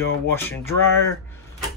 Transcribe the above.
Wash and dryer.